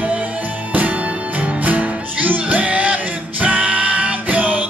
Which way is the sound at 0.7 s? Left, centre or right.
Right.